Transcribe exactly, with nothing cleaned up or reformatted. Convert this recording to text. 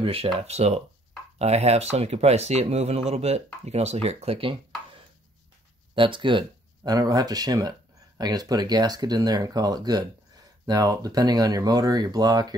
Shaft. So I have some, you can probably see it moving a little bit. You can also hear it clicking. That's good. I don't have to shim it. I can just put a gasket in there and call it good. Now, depending on your motor, your block, your